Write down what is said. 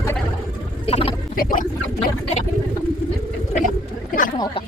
നോക്കാം.